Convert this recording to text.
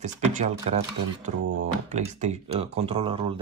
Este special creat pentru PlayStation, controllerul.